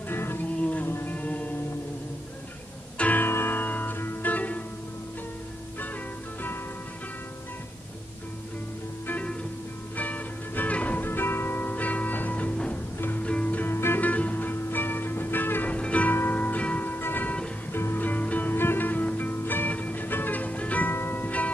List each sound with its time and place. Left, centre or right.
0.1 s music: left
0.6 s music: left
0.8 s music: left
1.1 s music: left
3.2 s music: left
3.5 s music: left
9.9 s music: left
11.1 s music: left
13.7 s music: left
14.0 s music: left
15.7 s music: left
16.1 s music: left
20.9 s music: left